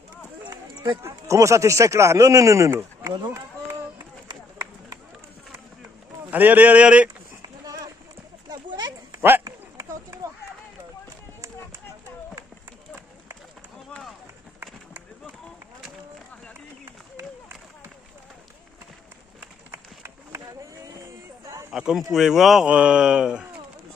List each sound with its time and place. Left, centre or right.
0.5 s run: right
1.0 s speech: right
4.3 s run: right
6.3 s speech: right
7.4 s run: right
8.5 s a sound: right
19.7 s run: right
21.7 s a sound: centre
22.1 s speech: centre